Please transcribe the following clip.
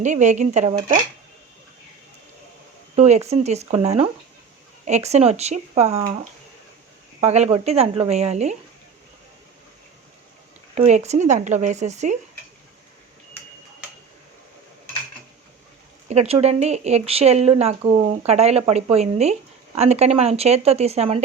వేగిన తర్వాత 2 ఎగ్స్ని తీసుకున్నాను. ఎగ్స్ని వచ్చి పగలగొట్టి దాంట్లో వేయాలి. 2 ఎగ్స్ని దాంట్లో వేసేసి ఇక్కడ చూడండి, ఎగ్ షెల్ నాకు కడాయిలో పడిపోయింది. అందుకని మనం చేత్తో తీసామంటే.